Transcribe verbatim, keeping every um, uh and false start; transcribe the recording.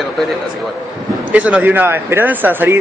Pérez, así que bueno. Eso nos dio una esperanza, salir.